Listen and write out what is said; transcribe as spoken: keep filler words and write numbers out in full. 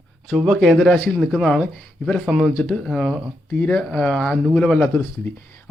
ചൊവ്വ കേന്ദ്രരാശിയിൽ നിൽക്കുന്നതാണ് ഇവരെ സംബന്ധിച്ചിട്ട് തീരെ അനുകൂലമല്ലാത്തൊരു സ്ഥിതി.